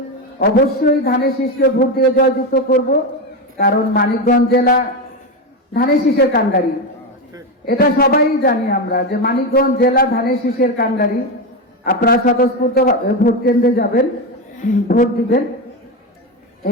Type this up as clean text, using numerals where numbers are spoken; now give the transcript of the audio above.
অবশ্যই ধানের শীষকে ভোট দিয়ে জয়যুক্ত করব, কারণ মানিকগঞ্জ জেলা ধানের শীষের কান্ডারি। এটা সবাই জানি আমরা যে মানিকগঞ্জ জেলা ধানের শীষের কান্ডারি। আপনারা স্বতঃস্ফূর্ত ভোট কেন্দ্রে যাবেন, ভোট দিবেন।